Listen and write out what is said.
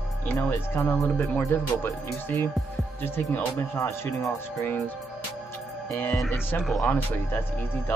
You know, it's kind of a little bit more difficult, but you see, just taking an open shot, shooting off screens, and it's simple, honestly. That's easy.